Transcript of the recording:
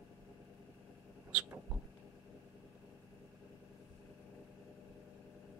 Spoko.